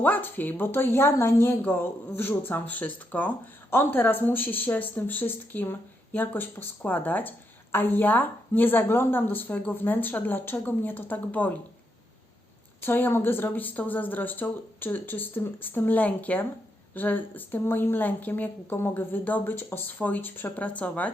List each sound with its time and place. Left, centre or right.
0.0 s a woman's voice: left
12.8 s a woman's voice: left